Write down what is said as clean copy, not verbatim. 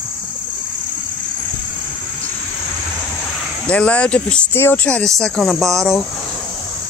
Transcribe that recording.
They love to still try to suck on a bottle.